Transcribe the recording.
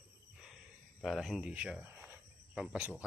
Para hindi siya pampasukan.